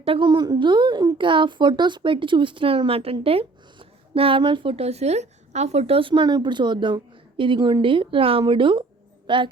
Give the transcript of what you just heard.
పెట్టక ముందు ఇంకా ఫొటోస్ పెట్టి చూపిస్తున్నాను అనమాట. అంటే నార్మల్ ఫొటోస్. ఆ ఫొటోస్ మనం ఇప్పుడు చూద్దాం. ఇదిగోండి రాముడు.